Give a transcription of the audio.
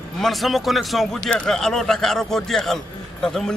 Man sama connexion bu jeexee, Allo Dakar a ko jeexal ndax dama.